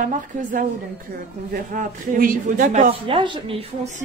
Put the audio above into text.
La marque Zao, donc qu'on verra après au niveau du maquillage, mais ils font aussi